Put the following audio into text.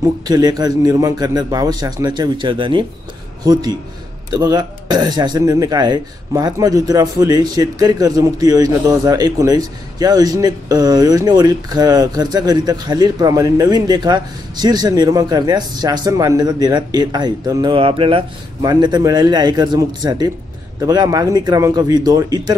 मुख्य लेखा निर्माण करण्याबाबत शासनाच्या विचारधानी होती. तर बघा, शासन निर्णय काय आहे? महात्मा ज्योतिराव फुले शेतकरी कर्जमुक्ती योजना 2019 या योजनेवरील खर्चाकरिता खालीलप्रमाणे नवीन लेखा शीर्ष निर्माण करण्यास शासन मान्यता देण्यात येत आहे. तर आपल्याला मान्यता मिळालेली आहे कर्जमुक्तीसाठी. तर बघा, मागणी क्रमांक V2 इतर.